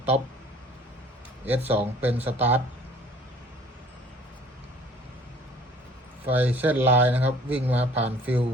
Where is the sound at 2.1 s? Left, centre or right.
Centre.